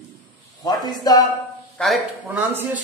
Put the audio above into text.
What is the correct pronunciation?